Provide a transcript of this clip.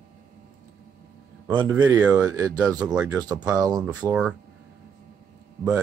Well, in the video, it does look like just a pile on the floor. But